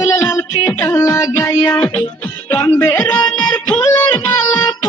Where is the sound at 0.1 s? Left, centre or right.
Left.